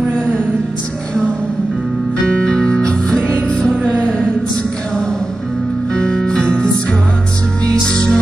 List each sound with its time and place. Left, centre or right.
2.2 s music: centre
5.9 s music: centre